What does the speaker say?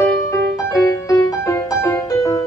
(no speech)